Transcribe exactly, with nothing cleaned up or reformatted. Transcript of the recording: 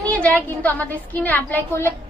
নিয়ে যায়, কিন্তু আমাদের স্কিনে অ্যাপ্লাই করলে।